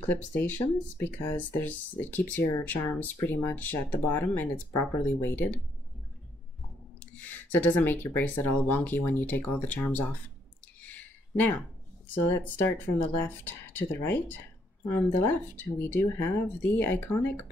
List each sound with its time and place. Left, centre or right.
0.1 s speech: left
7.0 s speech: left
10.8 s a sound: left
12.7 s speech: left